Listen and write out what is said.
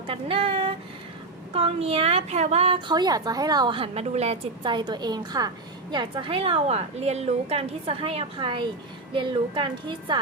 กันนะ กองเนี้ยแพรว่าเขาอยากจะให้เราหันมาดูแลจิตใจตัวเองค่ะ อยากจะให้เราอ่ะเรียนรู้การที่จะให้อภัย เรียนรู้การที่จะ